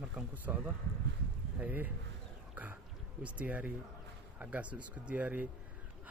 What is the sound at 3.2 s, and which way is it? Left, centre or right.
Speech, right.